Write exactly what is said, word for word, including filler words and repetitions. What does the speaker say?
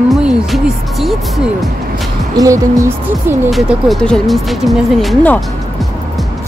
Мы юстицию. Или это не юстиция, или это такое тоже административное здание. Но!